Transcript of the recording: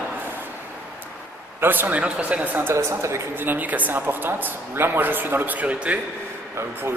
Là aussi, on a une autre scène assez intéressante avec une dynamique assez importante, où là, moi, je suis dans l'obscurité.